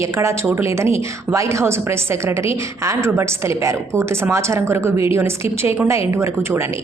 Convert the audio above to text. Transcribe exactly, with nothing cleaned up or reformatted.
ఎక్కడా చోటు లేదని White House press secretary Andrew Bates తెలిపారు. పూర్తి సమాచారం కొరకు వీడియోని స్కిప్ చేయకుండా ఎండ్ వరకు చూడండి.